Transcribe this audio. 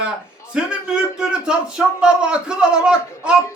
Senin büyüklüğünü tartışanlarla akıl aramak.